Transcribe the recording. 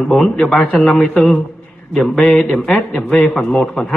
4 điều 354, điểm B, điểm S, điểm V khoản 1, khoản 2.